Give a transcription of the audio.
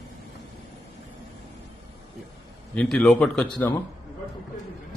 ఇంటి లోపలికి వచ్చినాము.